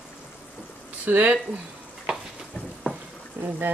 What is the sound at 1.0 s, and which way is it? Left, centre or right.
Speech, right.